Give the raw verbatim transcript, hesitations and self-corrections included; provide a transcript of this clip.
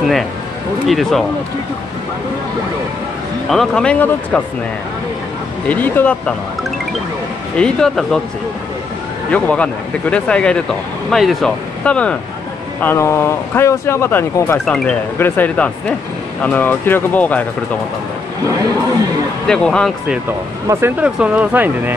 ね。いいでしょう。あの仮面がどっちかっすね。エリートだったな。エリートだったらどっちよくわかんない。で、グレサイがいると。まあいいでしょう。多分あのー、海洋神アバターに今回したんでグレサイ入れたんですね。あのー、気力妨害が来ると思ったんで。で、ご飯クスいると。まあ戦闘力そんなダサいんでね。